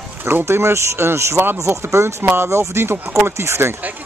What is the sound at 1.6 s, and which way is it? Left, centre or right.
Speech, right.